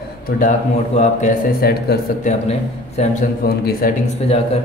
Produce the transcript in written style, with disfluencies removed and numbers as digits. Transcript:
तो dark mode को आप कैसे सेट कर सकते हैं अपने सैमसंग फ़ोन की सेटिंग्स पे जाकर।